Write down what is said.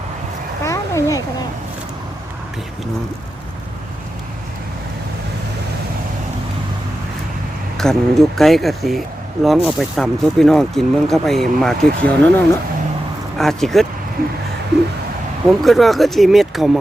ป้าหน่วยใหญ่ขนาด พี่น้อง คันอยู่ไกลก็สิลองเอาไปตำสู่พี่น้องกินเบิ่งกับไอ้หมากเขียวๆ เนาะน้องเนาะ อาจสิคิด ผมคิดว่าคือสิเม็ดข้าวเม่า